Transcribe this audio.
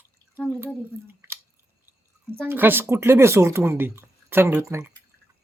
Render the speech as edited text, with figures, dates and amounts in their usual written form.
चांगली झाली पण चांगली. कस कुठल्या बेसवर तू म्हणली चांगलं होत नाही?